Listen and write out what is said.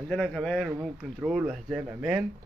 عندنا كمان remote control وحزام أمان.